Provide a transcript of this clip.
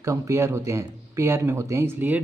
Compare होते हैं, pair में होते हैं, इसलिए।